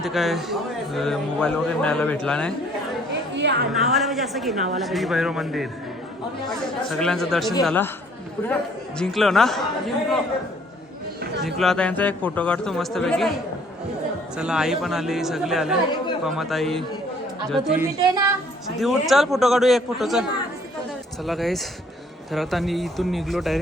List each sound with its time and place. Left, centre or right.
0.0 s a man's voice: centre
3.3 s a woman's voice: right
3.7 s a man's voice: centre
7.0 s a man's voice: centre
11.4 s a man's voice: centre
14.3 s a man's voice: centre